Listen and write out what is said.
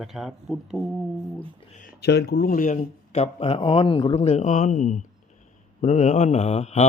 นะครับปูนปูน เชิญคุณรุ่งเรืองกับอาอ้อนคุณรุ่งเรืองอ้อน คุณรุ่งเรืองอ้อนเหรอ